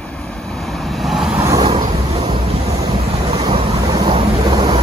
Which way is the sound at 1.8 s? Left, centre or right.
Right.